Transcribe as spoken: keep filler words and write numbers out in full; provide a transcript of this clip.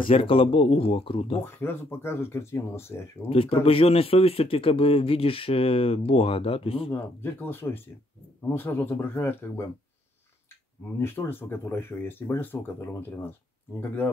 Зеркало Бога, ого, круто. Бог сразу показывает картину настоящую. Он То есть пробужденной совестью ты как бы видишь Бога, да? То есть... Ну да, зеркало совести. Оно сразу отображает как бы ничтожество, которое еще есть, и божество, которое внутри нас. И когда